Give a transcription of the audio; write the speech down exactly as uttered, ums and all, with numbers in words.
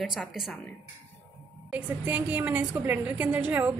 आपके सामने देख सकते हैं कि ये मैंने इसको ब्लेंडर के अंदर जो है वो।